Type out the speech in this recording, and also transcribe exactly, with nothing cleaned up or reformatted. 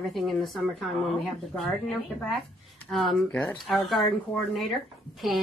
Everything in the summertime when we have the garden out the back. Um, Good. Our garden coordinator can.